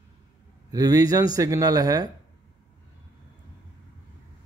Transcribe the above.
Revision signal है।